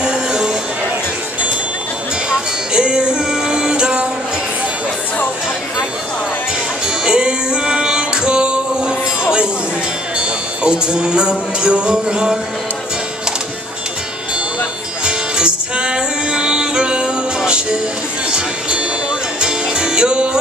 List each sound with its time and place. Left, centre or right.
0.0 s music: centre
2.2 s music: right
7.1 s music: right
15.0 s music: right
19.4 s music: right